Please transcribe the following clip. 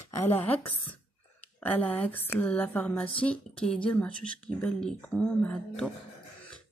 على عكس la pharmacie كيدير، ما عرفتش كيبان لكم مع الضوء.